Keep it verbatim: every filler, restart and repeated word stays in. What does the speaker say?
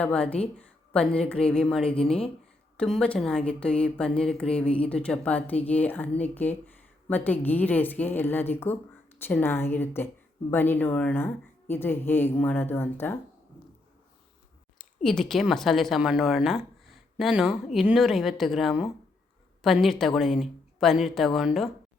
Hyderabadi paneer gravy ಮಾಡಿದ್ದೀನಿ. ತುಂಬ ಚೆನ್ನಾಗಿತ್ತು ಈ ಪನ್ನೀರ್ ಗ್ರೇವಿ. ಇದು ಚಪಾತಿಗೆ, ಅನ್ನಕ್ಕೆ ಮತ್ತು ಗೀ ರೈಸ್ಗೆ ಎಲ್ಲದಕ್ಕೂ ಚೆನ್ನಾಗಿರುತ್ತೆ. ಬನ್ನಿ ನೋಡೋಣ ಇದು ಹೇಗೆ ಮಾಡೋದು ಅಂತ. ಇದಕ್ಕೆ ಮಸಾಲೆ ಸಾಮಾನು ನೋಡೋಣ. ನಾನು ಇನ್ನೂರೈವತ್ತು ಗ್ರಾಮು ಪನ್ನೀರ್ ತಗೊಂಡಿದ್ದೀನಿ. ಪನ್ನೀರ್ ತಗೊಂಡು.